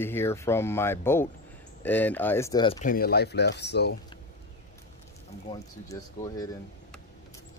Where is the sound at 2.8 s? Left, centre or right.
Left.